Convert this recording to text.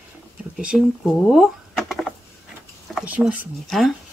이렇게 심고 이렇게 심었습니다.